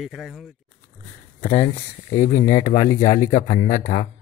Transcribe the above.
देख रहे होंगे फ्रेंड्स, ये भी नेट वाली जाली का फंदा था।